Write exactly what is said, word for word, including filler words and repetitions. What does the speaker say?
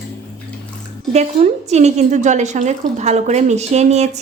দেখুন, চিনি কিন্তু জলের সঙ্গে খুব ভালো করে মিশিয়ে নিয়েছি।